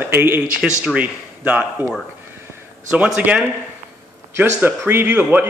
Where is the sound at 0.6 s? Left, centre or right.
Centre.